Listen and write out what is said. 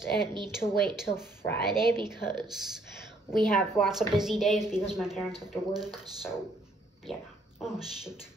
Need to wait till Friday because we have lots of busy days because my parents have to work. So, yeah. Oh, shoot.